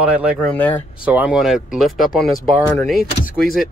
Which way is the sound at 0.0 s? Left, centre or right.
Centre.